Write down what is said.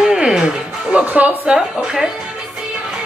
A little close up, okay.